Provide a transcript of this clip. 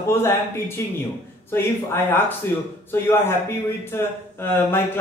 Suppose I am teaching you. So if I ask you, so you are happy with my